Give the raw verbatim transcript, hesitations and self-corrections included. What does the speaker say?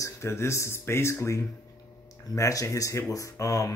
Because this is basically matching his hit with um.